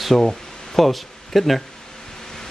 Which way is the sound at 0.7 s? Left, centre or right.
Centre.